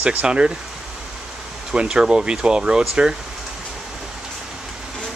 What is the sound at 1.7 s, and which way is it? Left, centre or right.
Speech, centre.